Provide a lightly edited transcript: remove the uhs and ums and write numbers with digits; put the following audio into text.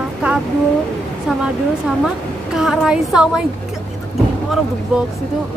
Kak Abdul Samadul sama Kak Raisa. Oh my god, itu out of the box itu.